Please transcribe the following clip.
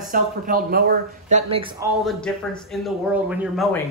Self-propelled mower, that makes all the difference in the world when you're mowing.